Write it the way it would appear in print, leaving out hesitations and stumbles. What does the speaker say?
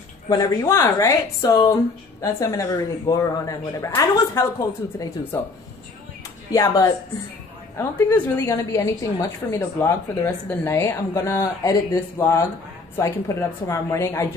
whenever you want, right? So that's why I never really go around and whatever. And it was hella cold too today too, so yeah, but I don't think there's really gonna be anything much for me to vlog for the rest of the night. I'm gonna edit this vlog so I can put it up tomorrow morning.